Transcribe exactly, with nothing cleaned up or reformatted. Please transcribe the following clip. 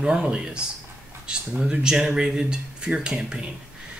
Normally is. Just another generated fear campaign.